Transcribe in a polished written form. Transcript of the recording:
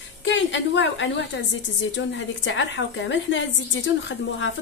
كاين أنواع وأنواع تاع زيت الزيتون، هذيك تاع رحى وكامل. حنا زيت الزيتون نخدموها في.